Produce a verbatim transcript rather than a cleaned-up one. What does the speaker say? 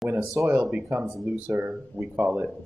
When a soil becomes looser, we call it.